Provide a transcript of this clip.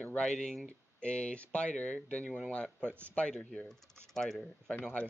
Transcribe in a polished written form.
Writing a spider, then you want to put spider here. Spider, if I know how to.